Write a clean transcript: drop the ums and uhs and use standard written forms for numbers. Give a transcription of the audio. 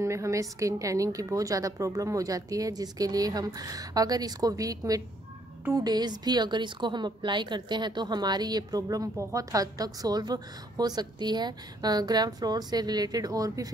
में हमें skin tanning की बहुत ज़्यादा प्रॉब्लम हो जाती है, जिसके लिए हम अगर इसको वीक में 2 डेज़ भी अगर इसको हम अप्लाई करते हैं तो हमारी ये प्रॉब्लम बहुत हद तक सॉल्व हो सकती है। ग्राम फ्लोर से रिलेटेड और भी।